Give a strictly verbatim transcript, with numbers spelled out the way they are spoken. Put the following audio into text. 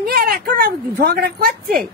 নিয়ে এখন ঝগড়া করছে।